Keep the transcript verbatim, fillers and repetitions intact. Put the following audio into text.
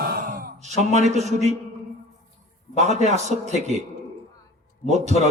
সম্মানিত সুধী, বাদে আসর থেকে মধ্য।